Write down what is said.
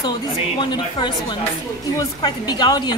So this is one of the first ones. It was quite a big audience.